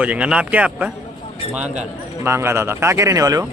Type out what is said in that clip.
हो जाएगा. नाम क्या है आपका? मांगा. मांगा दादा. कहाँ के रहने वाले हो?